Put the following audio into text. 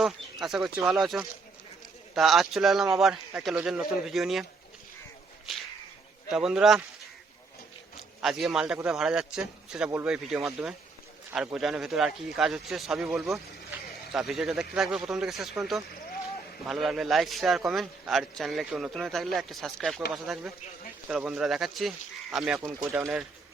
আশা করছি ভালো আছো। তা আজ চলে এলাম আবার একটা লোজের নতুন ভিডিও নিয়ে। তা বন্ধুরা, আজকে মালটা কোথায় ভাড়া যাচ্ছে সেটা বলবো এই ভিডিওর মাধ্যমে, আর গোডাউনের ভেতরে আর কী কী কাজ হচ্ছে সবই বলবো। তা ভিডিওটা দেখতে থাকবে প্রথম থেকে শেষ পর্যন্ত। ভালো লাগলে like, share, comment, আর চ্যানেলে কেউ নতুন হয়ে থাকলে একটা সাবস্ক্রাইব করে পাশে থাকবে। চলো বন্ধুরা, দেখাচ্ছি আমি এখন গোডাউনের।